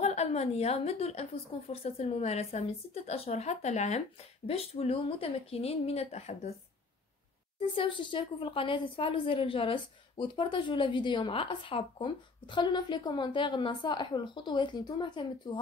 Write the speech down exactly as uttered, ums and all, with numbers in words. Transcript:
الألمانية، مدوا لأنفسكم فرصة الممارسة من ستة أشهر حتى العام باش تولوا متمكنين من التحدث. تنساوش تشتركوا في القناة، وتفعلوا زر الجرس، وتبارطاجوا la vidéo مع أصحابكم، وتخلونا في les commentaires النصائح والخطوات اللي نتوما اعتمدتوها.